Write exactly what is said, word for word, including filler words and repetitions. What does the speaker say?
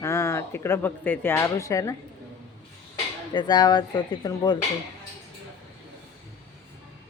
हां, तिकडं बघते ते आरुष आहे ना, त्याचा आवाज तो तिथून बोलतो.